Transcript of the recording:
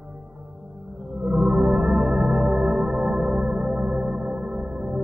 (no speech)